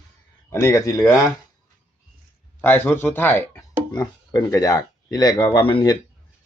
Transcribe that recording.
อันนี้ก็สิเหลือ ท้ายสุดสุดท้ายเนาะเพิ่นก็อยากที่แรกก็ว่ามันเฮ็ด